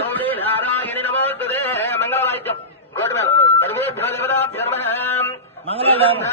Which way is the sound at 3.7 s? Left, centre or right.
Centre.